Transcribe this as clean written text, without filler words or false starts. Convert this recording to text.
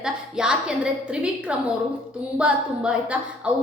ಯಾಕೆಂದರೆ ತ್ರಿವಿಕ್ರಮ್ ಅವರು ತುಂಬ ತುಂಬ ಆಯಿತಾ.